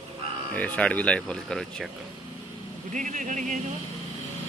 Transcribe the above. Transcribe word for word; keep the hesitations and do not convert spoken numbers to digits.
एह् side B लाई full, करो cheque.